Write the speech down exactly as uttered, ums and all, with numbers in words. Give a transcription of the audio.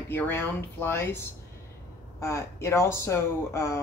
Be around flies. Uh, it also uh,